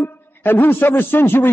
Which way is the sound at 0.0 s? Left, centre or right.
Left.